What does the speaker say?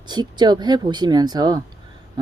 직접 해보시면서.